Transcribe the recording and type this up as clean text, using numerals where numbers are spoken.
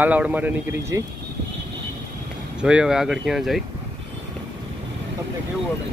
કાલાવડ માટે નીકળી છીએ. જોઈએ હવે આગળ ક્યાં જાય. તમને કેવું?